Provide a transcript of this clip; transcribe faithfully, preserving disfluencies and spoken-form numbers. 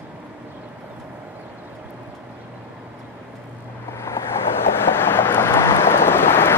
(no speech)